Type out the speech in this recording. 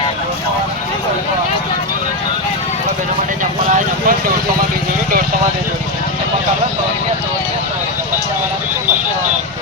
બહેનો માટે ચંપલ આવે, ચંપલ 150માં બે જોડી, 150માં બે જોડી. ચંપલ કાઢો, 100 રૂપિયા, 100 રૂપિયા, 100 રૂપિયા. 50 વાળા છે, 50 વાળા.